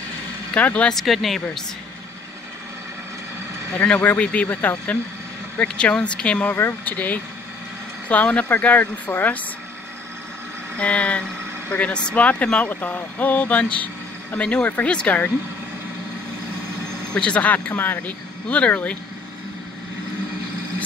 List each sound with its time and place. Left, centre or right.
0.6 s speech: centre
0.9 s speech: centre
3.7 s speech: centre
6.5 s speech: left
10.8 s speech: centre
17.1 s speech: centre